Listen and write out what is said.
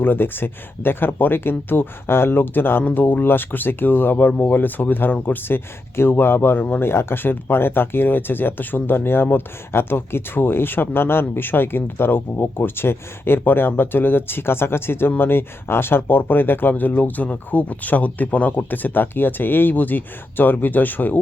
দেখছে। দেখার পরে কিন্তু লোকজন আনন্দ উল্লাস করছে, কেউ আবার মোবাইলে ছবি ধারণ করছে, কেউ বা আবার মানে আকাশের পানে তাকিয়ে রয়েছে যে এত সুন্দর নিয়ামত, এত কিছু, এইসব নানান বিষয় কিন্তু তারা উপভোগ করছে। এরপরে আমরা চলে যাচ্ছি কাছাকাছি, যে মানে আসার পরপরই দেখলাম যে লোকজন খুব উৎসাহ উদ্দীপনা করতেছে, তাকিয়ে আছে, এই বুঝি চর বিজয়।